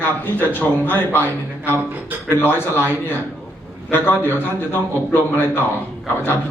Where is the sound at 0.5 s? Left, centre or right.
Left.